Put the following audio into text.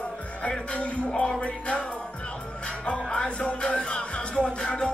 I got it through, you already know. All eyes on us. It's going down, don't.